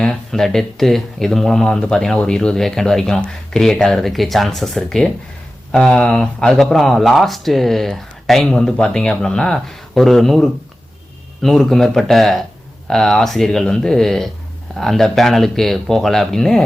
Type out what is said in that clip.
இந்த டெத்து இது மூலமாக வந்து பார்த்திங்கன்னா ஒரு 20 வேக்கண்ட் வரைக்கும் க்ரியேட் ஆகிறதுக்கு சான்சஸ் இருக்குது. அதுக்கப்புறம் லாஸ்ட்டு டைம் வந்து பார்த்திங்க அப்படின்னா ஒரு 100க்கு மேற்பட்ட ஆசிரியர்கள் வந்து அந்த பேனலுக்கு போகலை அப்படின்னு.